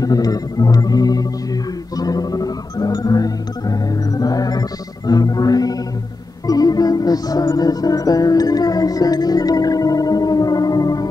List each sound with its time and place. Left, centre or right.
0.0 s music: left